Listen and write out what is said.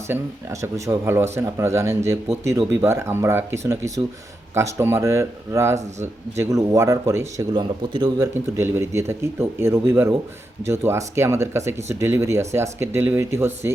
আছেন? আশা করি সবাই ভালো আছেন। আপনারা জানেন যে প্রতি রবিবার আমরা কিছু না কিছু কাস্টমারেরা যেগুলো অর্ডার করে সেগুলো আমরা প্রতি রবিবার কিন্তু ডেলিভারি দিয়ে থাকি। তো এ রবিবারও যেহেতু আজকে আমাদের কাছে কিছু ডেলিভারি আছে, আজকের ডেলিভারিটি হচ্ছে।